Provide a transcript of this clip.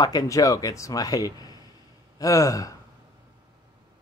Fucking joke. It's my...